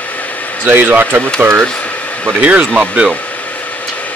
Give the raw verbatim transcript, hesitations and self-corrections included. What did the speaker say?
Today's October third, but here's my bill.